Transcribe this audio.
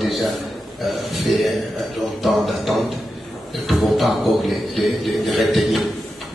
Déjà fait un long temps d'attente, nous ne pouvons pas encore les retenir.